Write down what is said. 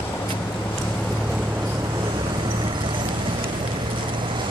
(no speech)